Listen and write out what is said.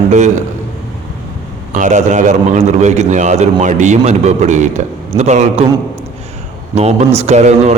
ആരാധനാകർമ്മങ്ങൾ നിർവഹിക്കുന്ന യാതൊരു മടിയും അനുഭവപ്പെടുകയില്ല. ഇന്ന് പലർക്കും നോമ്പ് നിസ്കാരം എന്ന്